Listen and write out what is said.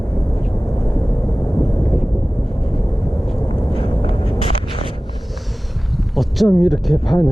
어쩜 이렇게.